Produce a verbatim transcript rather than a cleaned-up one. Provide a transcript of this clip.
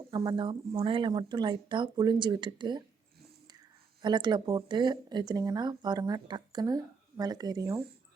நம்ம அந்த முனையில் மட்டும் லைட்டாக புழிஞ்சு விட்டுட்டு விளக்குல போட்டு ஏற்றுனீங்கன்னா பாருங்கள், டக்குன்னு விளக்கு எரியும்.